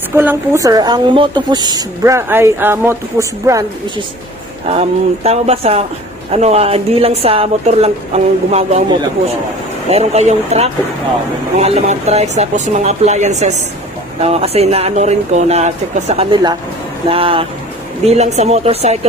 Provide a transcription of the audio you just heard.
Ko lang po sir, ang Motoposh brand ay Motoposh brand which is tama ba sa ano, hindi lang sa motor lang ang gumagawa ang Motoposh. Meron kayong truck, mga trucks, tapos mga appliances. Kasi na ano rin ko, na check ko sa kanila na di lang sa motorcycle.